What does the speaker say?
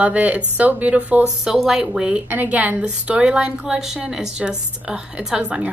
Love it. It's so beautiful, so lightweight. And again, the Storyline collection is just, it tugs on your